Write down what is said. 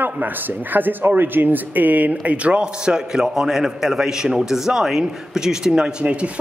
Outmassing has its origins in a draft circular on elevational design produced in 1983.